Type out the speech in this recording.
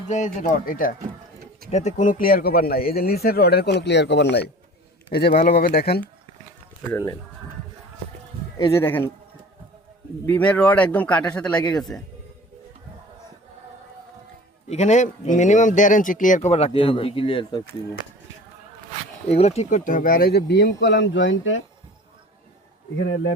যে রড, এটাতে কোনো ক্লিয়ার কভার নাই। এই যে নিচের রডের কোনো ক্লিয়ার কভার নাই। এই যে ভালোভাবে দেখেন, এটা নেন। এই যে দেখেন, বিমের রড একদম কাঠের সাথে লেগে গেছে। এখানে মিনিমাম 1.5 ইঞ্চি ক্লিয়ার কভার রাখতে হবে। ক্লিয়ার থাকতে। এগুলো ঠিক করতে হবে। আর এই যে বিম কলাম জয়েন্টে এখানে।